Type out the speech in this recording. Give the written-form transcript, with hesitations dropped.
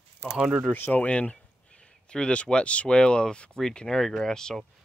100 or so in through this wet swale of reed canarygrass. So